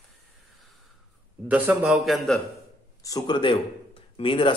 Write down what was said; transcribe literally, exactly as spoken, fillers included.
दसम भाव के अंदर शुक्रदेव मीन राशि।